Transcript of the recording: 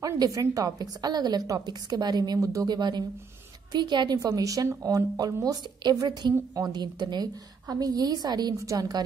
On different topics, अलग अलग topics के बारे में, मुद्दों के बारे में। We get information on almost everything on the internet. हमें यही सारी जानकारी।